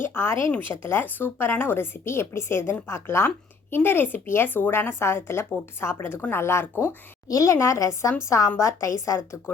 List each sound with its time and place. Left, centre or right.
0.0 s a woman's voice: left
7.3 s a woman's voice: left